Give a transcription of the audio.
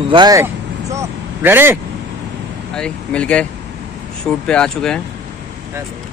Bye ready भाई, मिल गए, shoot पे आ चुके हैं।